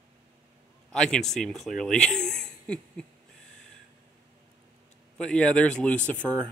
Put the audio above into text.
I can see him clearly. But yeah, there's Lucifer.